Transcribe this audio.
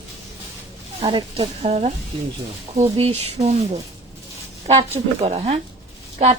আরেকটা ঘাড়া। 300। খুবই সুন্দর কারচুপি করা, হ্যাঁ।